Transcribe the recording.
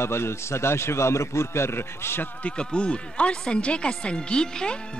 सदाशिव अमरपुरकर, शक्ति कपूर। और संजय का संगीत है।